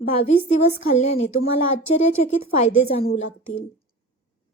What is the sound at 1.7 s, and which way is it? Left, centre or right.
Speech, left.